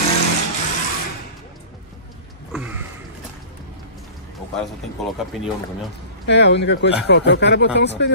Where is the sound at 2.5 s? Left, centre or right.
Centre.